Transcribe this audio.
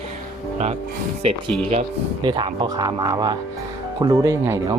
แล้วเศรษฐีก็ได้ถามพ่อค้าม้าว่า คุณรู้ได้ยังไงเนี่ยว่า